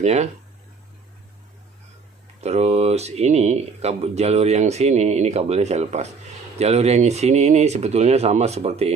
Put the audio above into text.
Ya. Terus ini jalur yang sini, ini kabelnya saya lepas. Jalur yang sini ini sebetulnya sama seperti.